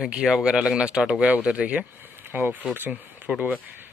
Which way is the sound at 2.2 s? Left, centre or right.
Right.